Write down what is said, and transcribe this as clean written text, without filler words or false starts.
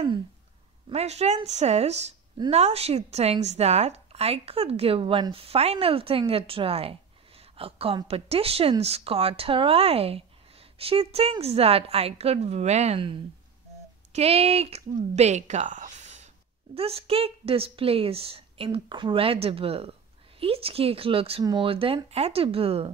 My friend says now she thinks that I could give one final thing a try. A competition's caught her eye. She thinks that I could win. Cake Bakeoff. This cake displays incredible. Each cake looks more than edible.